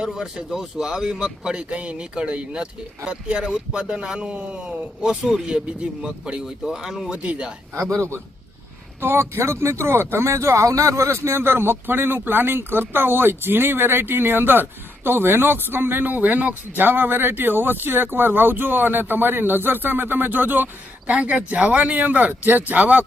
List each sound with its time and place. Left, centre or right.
0.0 s speech: centre
7.9 s a man's voice: right
21.1 s speech: centre